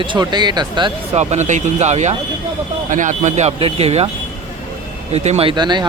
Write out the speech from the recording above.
छोटे गेट असतात. सो आपण आता इथून जाऊया आणि आतमधले अपडेट घेऊया. इथे मैदान आहे.